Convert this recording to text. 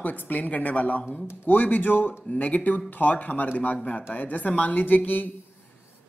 आपको एक्सप्लेन करने वाला हूं। कोई भी जो नेगेटिव थॉट हमारे दिमाग में आता है, जैसे मान लीजिए कि